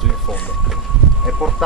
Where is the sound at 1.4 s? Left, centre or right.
Centre.